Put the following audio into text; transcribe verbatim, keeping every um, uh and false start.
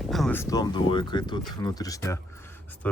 Листом двойкою. Тут внутрішня.